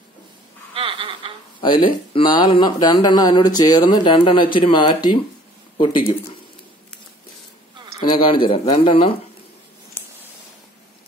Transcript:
അതിൽ നാലെണ്ണം, രണ്ടെണ്ണം അതിനോട് ചേർന്ന് രണ്ടെണ്ണം ഇച്ചിരി മാറ്റിയും ഒട്ടിക്കും. ഞാൻ കാണിച്ചു തരാം. രണ്ടെണ്ണം.